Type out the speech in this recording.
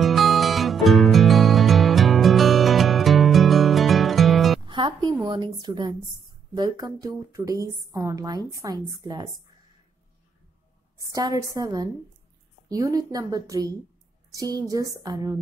Happy morning, students. Welcome to today's online science class. Standard 7, Unit number 3, Changes Around.